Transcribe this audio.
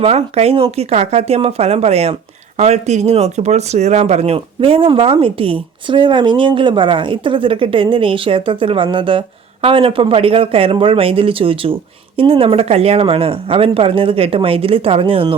വാ, കൈ നോക്കി കാക്കാത്തിയമ്മ ഫലം പറയാം. അവൾ തിരിഞ്ഞു നോക്കിയപ്പോൾ ശ്രീറാം പറഞ്ഞു, വേഗം വാ മിത്തി. ശ്രീറാം, ഇനിയെങ്കിലും പറ, ഇത്ര തിരക്കിട്ട് എന്തിനാ ഈ ക്ഷേത്രത്തിൽ വന്നത്? അവനൊപ്പം പടികൾ കയറുമ്പോൾ മൈഥിലി ചോദിച്ചു. ഇന്ന് നമ്മുടെ കല്യാണമാണ്. അവൻ പറഞ്ഞത് കേട്ട് മൈഥിലി തറഞ്ഞു നിന്നു.